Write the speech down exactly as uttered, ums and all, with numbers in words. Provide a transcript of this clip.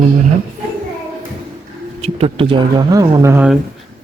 মনে হয় ছোট্ট একটা জায়গা, হ্যাঁ, মনে হয়।